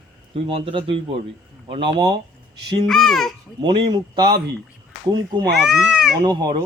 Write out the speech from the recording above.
তুই মন্ত্রটা তুই পড়বি। নম সিন্দুর মণিমুক্তাভি কুমকুমাভি মনোহর।